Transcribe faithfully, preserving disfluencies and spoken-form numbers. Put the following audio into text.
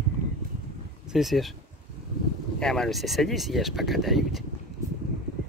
Сись ешь. Я, Маруся, садись, ешь, пока дают.